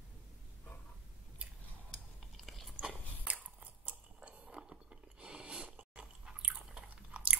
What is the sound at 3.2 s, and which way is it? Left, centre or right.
Chewing, right.